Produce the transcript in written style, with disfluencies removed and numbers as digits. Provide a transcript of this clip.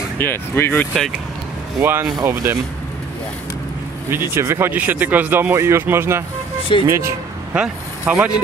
Yes, we will take one of them. Widzicie, wychodzi się tylko z domu i już można mieć. Huh? How much?